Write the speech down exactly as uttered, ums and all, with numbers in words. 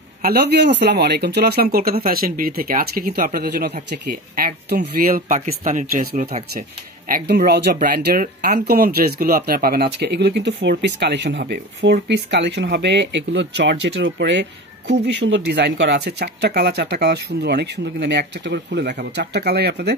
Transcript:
Hello viewers, আসসালামু আলাইকুম। চলে আসলাম কলকাতা ফ্যাশন বিডি থেকে। আজকে কিন্তু আপনাদের জন্য থাকছে কি একদম রিয়েল পাকিস্তানি ড্রেসগুলো থাকছে, একদম রওজা ব্র্যান্ডের আনকমন ড্রেসগুলো আপনারা পাবেন আজকে। এগুলো কিন্তু four piece collection হবে, four piece collection হবে। এগুলো জর্জেটের উপরে খুবই সুন্দর ডিজাইন করা আছে। চারটা কালার, চারটা কালার সুন্দর, অনেক সুন্দর। কিন্তু আমি একটা একটা করে খুলে দেখাবো। চারটা কালারই আপনাদের।